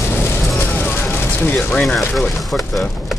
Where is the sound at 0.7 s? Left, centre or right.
Left.